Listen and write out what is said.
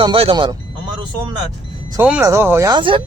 ભાઈ તમારું? અમારું સોમનાથ. સોમનાથ, ઓહો, યાં છે.